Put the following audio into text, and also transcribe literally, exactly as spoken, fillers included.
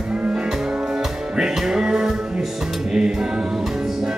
With your kisses.